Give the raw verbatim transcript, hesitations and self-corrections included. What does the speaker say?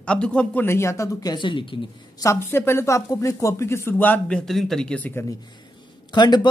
अब देखो हमको नहीं आता तो कैसे लिखेंगे। सबसे पहले तो आपको अपनी कॉपी की शुरुआत बेहतरीन तरीके से करनी। खंड ब।